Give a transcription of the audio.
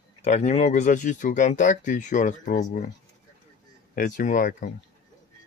Так, немного зачистил контакты, еще раз пробую этим лаком.